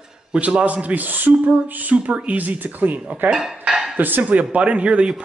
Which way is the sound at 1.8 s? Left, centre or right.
Right.